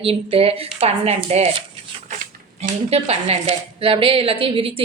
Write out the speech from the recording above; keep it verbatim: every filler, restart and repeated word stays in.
Into பன்னெண்டு into பன்னெண்டு. இதை அப்படியே எல்லாத்தையும் விரித்து.